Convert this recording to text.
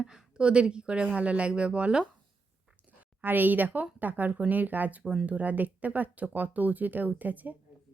তো ওদের কী করে ভালো লাগবে বলো? আর এই দেখো টাকার খনির গাছ বন্ধুরা, দেখতে পাচ্ছ কত উঁচুতে উঠেছে।